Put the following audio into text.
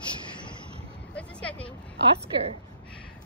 What's this guy's name? Oscar.